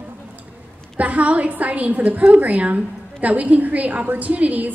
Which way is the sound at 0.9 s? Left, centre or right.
Right.